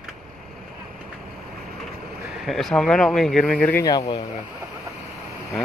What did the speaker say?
Sampeyan kok minggir-minggir ki nyapa sampeyan?